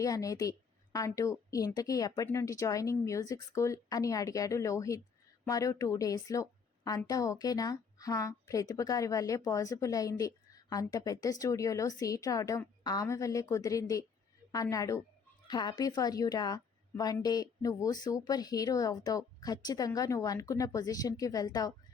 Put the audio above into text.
అనేది అంటూ, ఇంతకీ ఎప్పటి నుండి joining music school అని అడిగాడు లోహిత్. మరో 2 డేస్లో. అంతా ఓకేనా? హా, ప్రతిభ గారి వల్లే పాసిబుల్ అయింది. అంత పెద్ద స్టూడియోలో సీట్ రావడం ఆమె వల్లే కుదిరింది అన్నాడు. Happy for you రా. వన్ డే నువ్వు సూపర్ హీరో అవుతావు. ఖచ్చితంగా నువ్వు అనుకున్న పొజిషన్కి వెళ్తావు.